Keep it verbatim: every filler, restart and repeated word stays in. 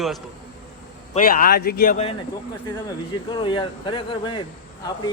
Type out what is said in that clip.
વસ્તુ ભાઈ, આ જગ્યા ભાઈ એને ચોક્કસથી તમે વિઝિટ કરો યાર. ખરેખર ભાઈ આપણી.